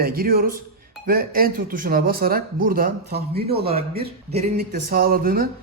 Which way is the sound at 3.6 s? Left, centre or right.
Centre.